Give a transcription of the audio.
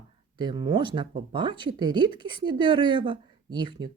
де можна побачити рідкісні дерева, їхню